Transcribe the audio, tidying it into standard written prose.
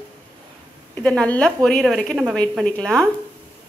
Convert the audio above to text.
இதை நல்லா பொரியிற வரைக்கும் நம்ம வெயிட் பண்ணிக்கலாம்.